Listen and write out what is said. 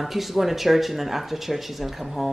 Keisha's going to church, and then after church she's gonna come home.